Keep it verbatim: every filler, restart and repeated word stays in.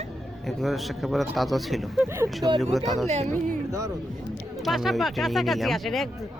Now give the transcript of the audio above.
এগুলো একেবারে তাজা ছিল, এই সবজিগুলো তাজা ছিল। আমি ওইটা নিয়ে নিলাম। কাছাকাছি আসেন। এক।